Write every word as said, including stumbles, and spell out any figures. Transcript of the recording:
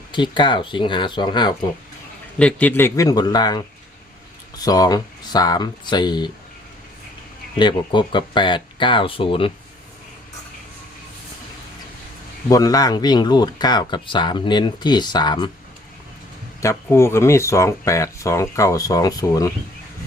ที่ เก้า สิงหา สองห้าหก เลขติดเลขวิ่นบนล่าง สอง สาม สี่ เลขประกบกับ แปด เก้า ศูนย์ บนล่างวิ่งลูด เก้า กับ สาม เน้นที่ สาม จับคู่ก็มี สอง แปด สอง เก้า สอง ศูนย์